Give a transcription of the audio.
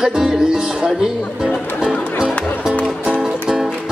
Находились они.